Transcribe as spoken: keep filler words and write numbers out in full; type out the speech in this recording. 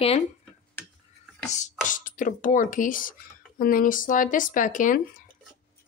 In. It's just a little board piece. And then you slide this back in.